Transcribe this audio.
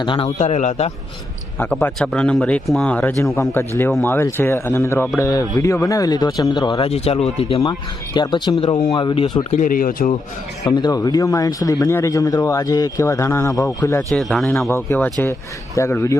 ધાણા ઉતારેલા હતા. આ કપાસ છાપરા નંબર 1માં હરાજીનું કામકાજ લેવામાં આવેલ છે અને મિત્રો, આપણે વિડીયો બનાવી લીધો છે. મિત્રો, હરાજી ચાલુ હતી તેમાં, ત્યાર પછી મિત્રો, હું આ વિડીયો શૂટ કરી રહ્યો છું. તો મિત્રો, વિડીયોમાં એન્ડ સુધી બન્યા રહેજો. મિત્રો, આજે કેવા ધાણાના ભાવ ખુલ્યા છે, ધાણીના ભાવ કેવા છે, તે આગળ વિડીયો.